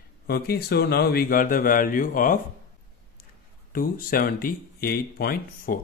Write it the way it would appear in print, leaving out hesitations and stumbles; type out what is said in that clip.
Okay, so now we got the value of 278.4.